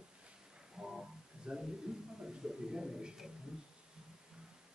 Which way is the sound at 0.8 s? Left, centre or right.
Centre.